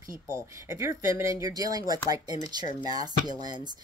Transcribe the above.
People. If you're feminine, you're dealing with like immature masculines.